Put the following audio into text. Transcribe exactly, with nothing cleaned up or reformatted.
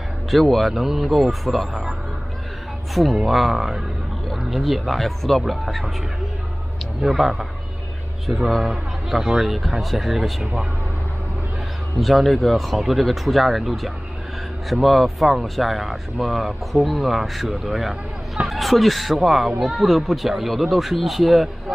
只有我能够辅导他，父母啊也年纪也大，也辅导不了他上学，没有办法。所以说，到时候也看现实这个情况。你像这个好多这个出家人都讲，什么放下呀，什么空啊，舍得呀。说句实话，我不得不讲，有的都是一些。